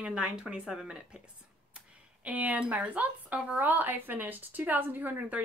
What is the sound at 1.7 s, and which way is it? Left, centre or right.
Speech, right.